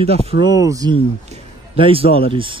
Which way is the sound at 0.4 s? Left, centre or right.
Centre.